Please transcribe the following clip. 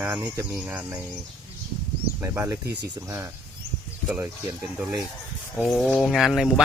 งานนี้จะมีงานในบ้านเลขที่ 45 ก็เลยเขียนเป็นตัวเลข โอ้งานในหมู่บ้าน